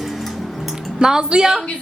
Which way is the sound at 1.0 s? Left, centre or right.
Right.